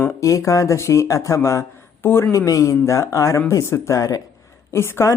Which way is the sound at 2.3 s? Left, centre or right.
Left.